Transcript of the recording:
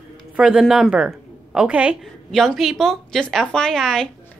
For the number, okay? Young people, just FYI.